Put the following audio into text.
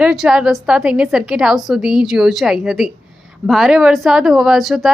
ચાર રસ્તા થઈને સર્કિટ હાઉસ સુધી યોજાઈ હતી. ભારે વરસાદ હોવા છતાં.